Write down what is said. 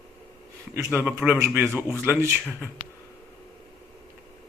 Już nawet ma problem, żeby je uwzględnić.